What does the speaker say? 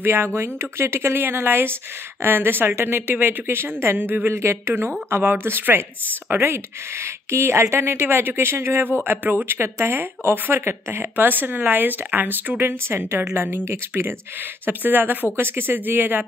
We are going to critically analyze this alternative education, then we will get to know about the strengths. Alright, कि alternative education जो है वो approach करता है, offer करता है personalized and student centered learning experience. सबसे ज़्यादा फोकस किसे दिया जाता?